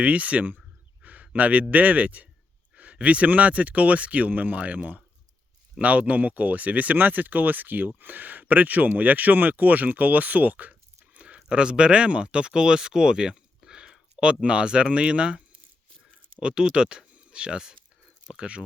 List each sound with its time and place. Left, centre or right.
0.0 s speech: right
1.0 s a sound: right
1.7 s speech: right
11.3 s speech: centre